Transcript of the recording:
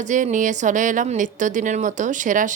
যে নিয়ে চলে এলাম নিত্যদিনের মতো সেরা।